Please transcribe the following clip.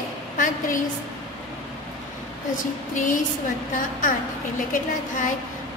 35. પછી 30 વત્તા 8 એટલે કેટલા થાય?